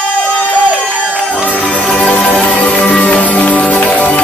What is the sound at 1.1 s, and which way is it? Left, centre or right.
Music, right.